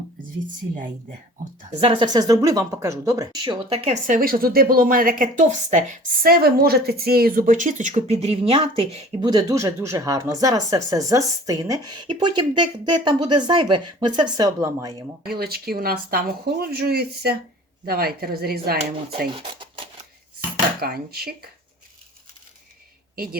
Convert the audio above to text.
Звідсіля йде. Отак. Зараз я все зроблю, вам покажу, добре? Що, отаке все вийшло. Тут де було в мене таке товсте, все ви можете цією зубочисточкою підрівняти, і буде дуже-дуже гарно. Зараз це все застине, і потім, де там буде зайве, ми це все обламаємо. Гілочки у нас там охолоджуються. Давайте розрізаємо цей стаканчик. І